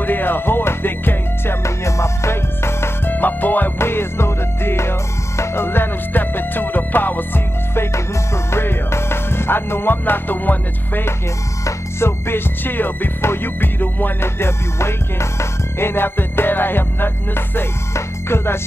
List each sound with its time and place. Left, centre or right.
0.0 s music: left
1.6 s music: left
3.1 s music: left
3.7 s music: left
11.6 s music: left
14.2 s music: left